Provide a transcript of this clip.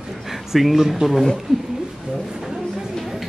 Singlon ko ron.